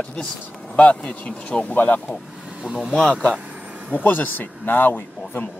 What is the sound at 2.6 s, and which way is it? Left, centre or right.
Speech, centre.